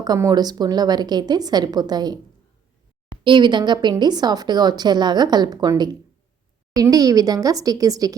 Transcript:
ఒక 3 స్పూన్ల వరకు అయితే సరిపోతాయి. ఈ విధంగా పిండి సాఫ్ట్గా వచ్చేలాగా కలుపుకోండి. పిండి ఈ విధంగా స్టిక్కీ స్టిక్కీ.